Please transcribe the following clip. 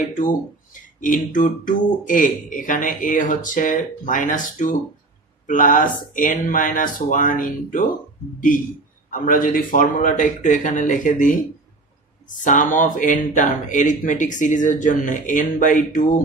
Two into two a, এখানে এ হচ্ছে minus two, plus n minus one into d। আমরা যদি ফর্মুলাটা একটু এখানে লিখে দিই, sum of n term arithmetic সিরিজের জন্য N by two.